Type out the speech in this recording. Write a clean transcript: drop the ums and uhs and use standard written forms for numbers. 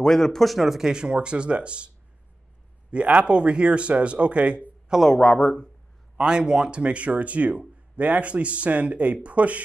The way that a push notification works is this. The app over here says, okay, hello, Robert. I want to make sure it's you. They actually send a push.